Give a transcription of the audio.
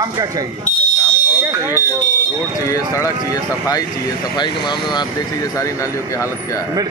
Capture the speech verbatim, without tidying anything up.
काम क्या चाहिए? काम बहुत चाहिए, रोड चाहिए, सड़क चाहिए, सफाई चाहिए। सफाई के मामले में आप देख लीजिए सारी नालियों की हालत क्या है।